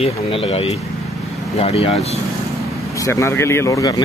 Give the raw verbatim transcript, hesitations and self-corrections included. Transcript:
ये हमने लगाई गाड़ी आज श्रीनगर के लिए लोड करने।